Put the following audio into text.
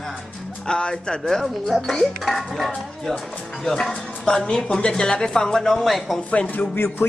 ไอ้สัตว์เออมึงแรปดิ โยโยโยตอนนี้ผมอยากจะแรปให้ฟังว่าน้องใหม่ของเฟนทูวิวคุ